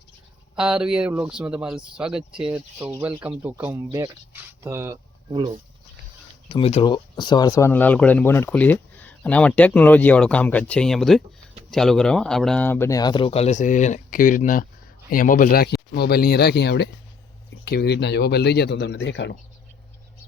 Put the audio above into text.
આરવીઆર વ્લોગ્સમાં તમારું સ્વાગત છે. તો welcome to come back the vlog. તો મિત્રો, સવાર સવારના લાલ ઘોડાની બોનેટ ખુલી છે અને આમાં ટેકનોલોજીવાળું કામકાજ છે. અહીંયા બધું ચાલુ કરવામાં આપણા બંને હાથ રોકા લેશે. કેવી રીતના અહીંયા મોબાઈલ રાખી, મોબાઈલ અહીંયા રાખી આપણે કેવી રીતના જો મોબાઈલ લઈ જાય તો તમને દેખાડું.